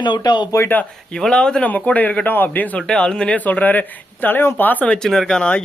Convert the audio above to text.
என்ன விட்டு அவ போயிட்டா, இவளாவது நம்ம கூட இருக்கட்டும் அப்படின்னு சொல்லிட்டு அழுந்துனே சொல்றாரு. தலைவன் பாசம் வச்சுன்னு இருக்கானா?